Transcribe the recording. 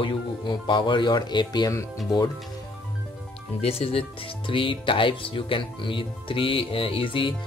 You power your APM board. This is the three types you can, three easy.